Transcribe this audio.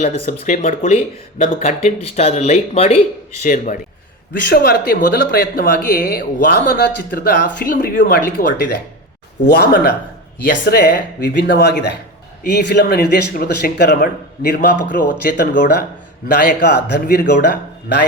Subscribe ಮಾಡ್ಕೊಳ್ಳಿ. ನಮ್ಮ content ಇಷ್ಟ ಆದರೆ ಲೈಕ್ ಮಾಡಿ, ಶೇರ್ ಮಾಡಿ. ವಿಶ್ವಭಾರತಿ ಮೊದಲ ಪ್ರಯತ್ನವಾಗಿ ವಾಮನ ಚಿತ್ರದ ಫಿಲ್ಮ್ ರಿವ್ಯೂ ಮಾಡಲಿಕ್ಕೆ ಹೊರಟಿದೆ. ವಾಮನ ಹೆಸರೇ ವಿಭಿನ್ನವಾಗಿದೆ. ಈ ಫಿಲಮ್ನ ನಿರ್ದೇಶಕರು ಶಂಕರ್ ರಮಣ್, ನಿರ್ಮಾಪಕರು ಚೇತನ್ ಗೌಡ, ನಾಯಕ ಧನ್ವೀರ್ ಗೌಡ, ನಾಯಕ.